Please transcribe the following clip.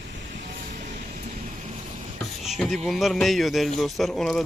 Şimdi bunlar ne yiyor değerli dostlar? Ona da